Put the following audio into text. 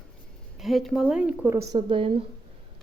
Геть маленьку розсадину.